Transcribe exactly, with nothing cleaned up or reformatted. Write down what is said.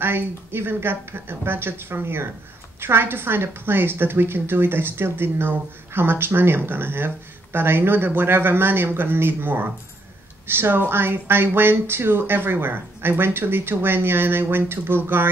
I even got p- budgets from here. Tried to find a place that we can do it. I still didn't know how much money I'm gonna have, but I knew that whatever money, I'm gonna need more. So I, I went to everywhere. I went to Lithuania and I went to Bulgaria.